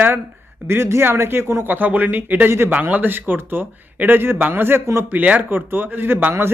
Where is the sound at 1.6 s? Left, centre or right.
Right.